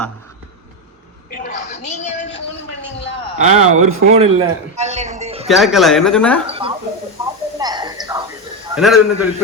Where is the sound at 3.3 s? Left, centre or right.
Centre.